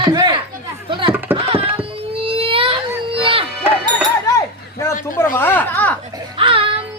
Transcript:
சொல்றேன். என்ன தும்புறமா? ஆம்.